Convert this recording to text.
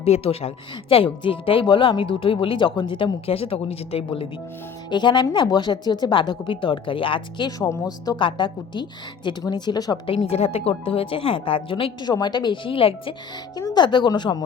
বেতো শাক, যাই হোক যেটাই বলো, আমি দুটোই বলি, যখন যেটা মুখে আসে তখনই সেটাই বলে দিই। এখানে আমি না বসাচ্ছি হচ্ছে বাঁধাকপির তরকারি। আজকে সমস্ত কাটাকুটি যেটুকুনি ছিল সবটাই নিজের হাতে করতে হয়েছে। হ্যাঁ, তার জন্য একটু সময়টা বেশিই লাগছে, কিন্তু তাতে কোনো সমস্যা।